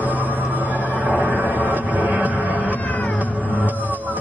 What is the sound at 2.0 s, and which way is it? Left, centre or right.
Music, right.